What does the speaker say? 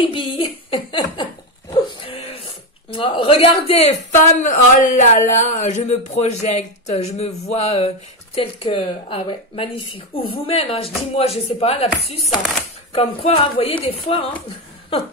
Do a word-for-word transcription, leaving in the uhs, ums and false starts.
Baby. Regardez, femme, oh là là, je me projette, je me vois euh, tel que, ah ouais, magnifique. Ou vous-même, hein, je dis moi, je sais pas, lapsus, hein. Comme quoi, hein, vous voyez, des fois, hein.